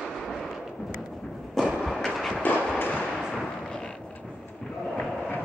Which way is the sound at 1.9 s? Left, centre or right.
Centre.